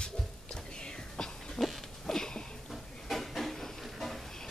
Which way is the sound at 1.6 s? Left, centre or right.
Left.